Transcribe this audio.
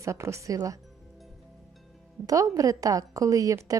Запросила. Добре так, коли є в тебе.